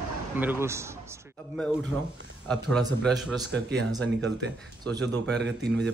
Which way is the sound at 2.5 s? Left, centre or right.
Centre.